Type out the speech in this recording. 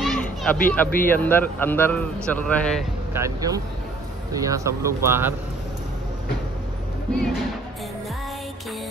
अभी अभी अंदर अंदर चल रहा है कार्यक्रम, तो यहाँ सब लोग बाहर।